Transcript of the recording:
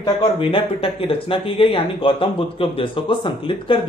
पिटक और विनय पिटक की रचना की गई, यानी गौतम बुद्ध के उपदेशों को संकलित कर।